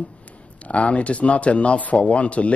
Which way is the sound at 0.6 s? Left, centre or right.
Left.